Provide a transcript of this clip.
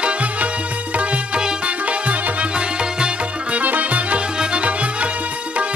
(no speech)